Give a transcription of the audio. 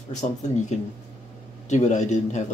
or something, you can do what I did and have